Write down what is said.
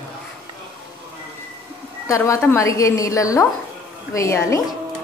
తర్వాత మరిగే నీళ్ళల్లో వేయాలి.